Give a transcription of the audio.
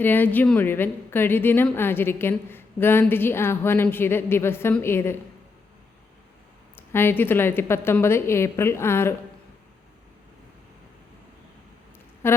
രാജ്യം മുഴുവൻ കരിദിനം ആചരിക്കാൻ ഗാന്ധിജി ആഹ്വാനം ചെയ്ത ദിവസം ഏത്? 1919 ഏപ്രിൽ 6.